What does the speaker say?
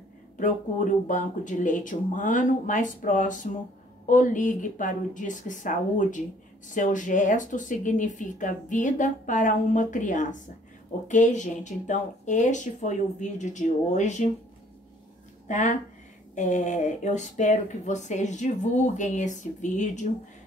Procure o banco de leite humano mais próximo ou ligue para o Disque Saúde. Seu gesto significa vida para uma criança. Ok, gente? Então, este foi o vídeo de hoje, tá? Eu espero que vocês divulguem esse vídeo.